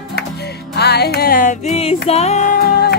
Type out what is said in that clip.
I have desire.